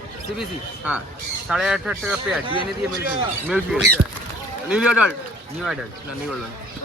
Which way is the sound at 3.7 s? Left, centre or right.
Centre.